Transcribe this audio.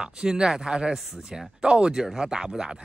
现在他在死前，到底他打不打台？